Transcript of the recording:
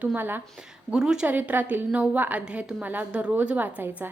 तुम्हाला गुरुचरित्रातील 9वा अध्याय तुम्हाला दररोज वाचायचा.